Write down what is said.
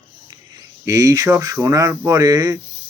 এইসব শোনার পরে।